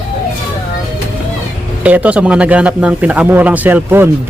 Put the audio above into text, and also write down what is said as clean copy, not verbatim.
Ito sa mga naghanap ng pinakamurang cellphone.